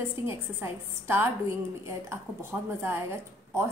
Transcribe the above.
Interesting exercise, start doing it, आपको बहुत मज़ा आएगा। और।